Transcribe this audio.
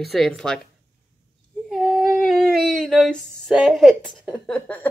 You see, it's like, yay, no set.